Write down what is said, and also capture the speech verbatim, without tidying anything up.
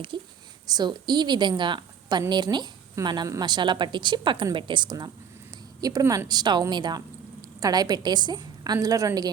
So ఈ విధంగా పన్నీర్ని మనం మసాలా పట్టించి పక్కన పెట్టేసుకుందాం. ఇప్పుడు మన స్టవ్ మీద కడాయి పెట్టేసి అందులో రెండు.